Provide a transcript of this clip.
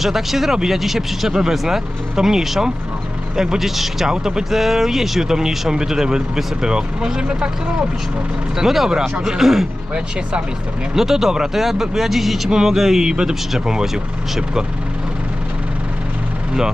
Że tak się zrobi, ja dzisiaj przyczepę wezmę, tą mniejszą. Jak będziesz chciał, to będę jeździł tą mniejszą, by tutaj wysypywał. Możemy tak robić, no. Wtedy No dobra. Bo ja dzisiaj sam jestem, nie? No to dobra, to ja dzisiaj ci pomogę i będę przyczepą woził. Szybko. No.